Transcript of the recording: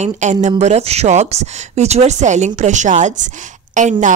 N number of shops which were selling prasads, and now.